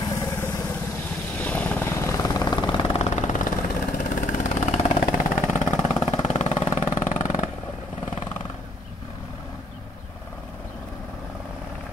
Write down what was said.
(no speech)